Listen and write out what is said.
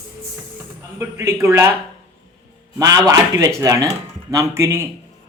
കമ്പിട്ടിലിക്കുള്ള മാവ് ആട്ടി വെച്ചതാണ്. നമുക്കിനി